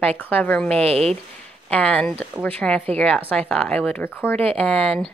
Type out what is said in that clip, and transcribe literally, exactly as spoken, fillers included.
By Clever Made, and we're trying to figure it out, so I thought I would record it and